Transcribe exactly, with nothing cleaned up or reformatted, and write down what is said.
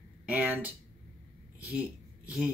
And he, he.